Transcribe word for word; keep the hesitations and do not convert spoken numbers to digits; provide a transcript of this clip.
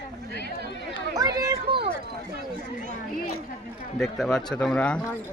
দেখতে পাচ্ছ তোমরা।